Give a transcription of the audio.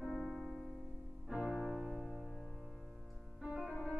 (no speech)